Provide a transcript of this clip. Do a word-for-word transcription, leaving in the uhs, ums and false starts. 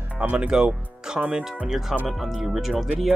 I'm gonna go comment on your comment on the original video.